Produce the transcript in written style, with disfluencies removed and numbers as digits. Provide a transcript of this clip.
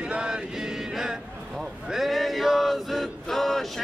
Yine Beyazıt'ta.